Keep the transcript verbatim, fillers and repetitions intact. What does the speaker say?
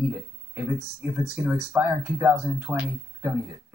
Eat it. If it's if it's going to expire in two thousand twenty, don't eat it.